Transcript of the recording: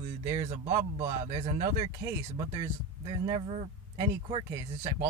There's a blah, blah, blah. There's another case, but there's never any court case. It's like, well,